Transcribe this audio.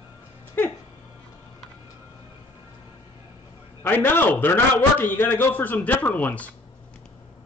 I know, they're not working. You got to go for some different ones.